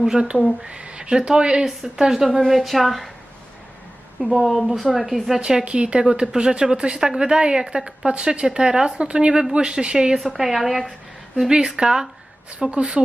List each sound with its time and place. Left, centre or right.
0.1 s a woman's voice: right
2.4 s a woman's voice: centre
4.3 s a woman's voice: centre
5.4 s a woman's voice: centre
10.2 s a woman's voice: centre
11.4 s a woman's voice: centre